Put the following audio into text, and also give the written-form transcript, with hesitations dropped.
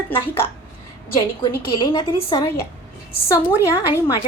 नाही का? ज्यांनी कोणी केले ना त्यांनी सरळ या, समोर या आणि माझ्या.